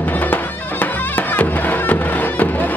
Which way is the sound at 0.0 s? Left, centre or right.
Left.